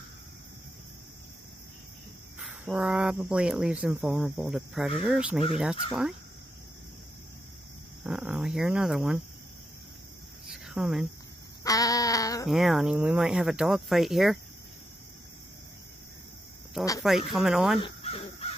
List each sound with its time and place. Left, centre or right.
2.4 s speech: centre
8.0 s speech: centre
10.4 s cricket: centre
11.6 s a sound: centre
12.4 s speech: centre
16.8 s speech: centre
17.7 s crow: left